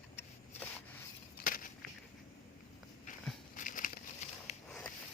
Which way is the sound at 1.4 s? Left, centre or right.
Left.